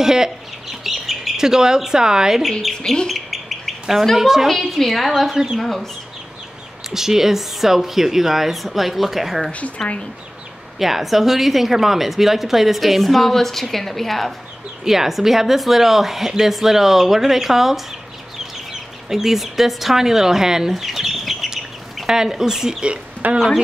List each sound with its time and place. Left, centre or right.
0.0 s squawk: centre
1.4 s a woman's voice: centre
2.7 s owl: centre
3.1 s bird: centre
4.0 s a woman's voice: centre
6.9 s a woman's voice: centre
9.8 s owl: centre
10.8 s a woman's voice: centre
23.2 s speech: right